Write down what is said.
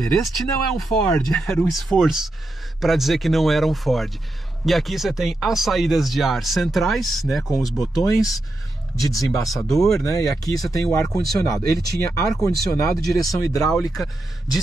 Este não é um Ford, era um esforço para dizer que não era um Ford. E aqui você tem as saídas de ar centrais, né, com os botões de desembaçador, né? E aqui você tem o ar-condicionado. Ele tinha ar-condicionado e direção hidráulica de